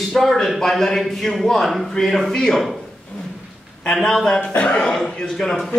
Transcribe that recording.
Started by letting Q1 create a field. And now that field is going to